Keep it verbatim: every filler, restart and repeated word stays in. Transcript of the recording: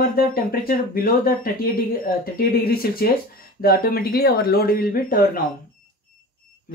The temperature below the thirty-eight degree, uh, thirty degree Celsius, the automatically our load will be turned on.